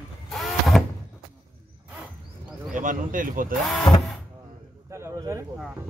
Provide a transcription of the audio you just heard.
ఏమన్నా ఉంటే వెళ్ళిపోతుందా?